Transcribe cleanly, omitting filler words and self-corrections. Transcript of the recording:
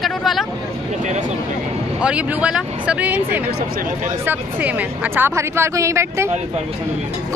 कटोट वाला? ये 1300 रुपये का। और ये ब्लू वाला? सब रेंज सेम है? सब सेम है। सब सेम है। अच्छा, आप हर इतवार को यहीं बैठते हैं? हर इतवार को।